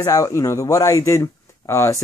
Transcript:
You know, what I did.